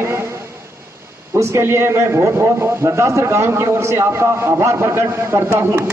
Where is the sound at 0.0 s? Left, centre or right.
Right.